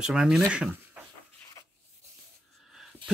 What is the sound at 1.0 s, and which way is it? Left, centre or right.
Dog, right.